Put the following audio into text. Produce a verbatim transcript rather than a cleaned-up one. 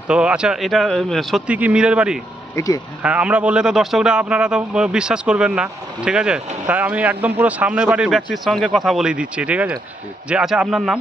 তো আচ্ছা, এটা উম, সত্যি কি মীরের বাড়ি? এটি। হ্যাঁ, আমরা বললে তো দর্শকরা আপনারা তো বিশ্বাস করবেন না, ঠিক আছে? তাই আমি একদম পুরো সামনের বাড়ির ব্যক্তির সঙ্গে কথা বলেই দিচ্ছি, ঠিক আছে? যে আচ্ছা, আপনার নাম?